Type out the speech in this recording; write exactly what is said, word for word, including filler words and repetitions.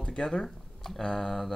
Together. Uh,